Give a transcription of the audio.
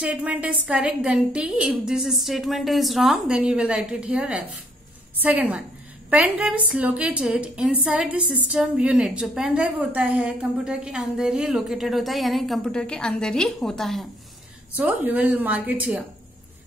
Statement is correct, then T. If this statement is wrong, then you will write it here F. Second one, pen drive is located inside the system unit. जो pen drive होता है computer के अंदर ही located होता है, यानी computer के अंदर ही होता है। So you will mark it here.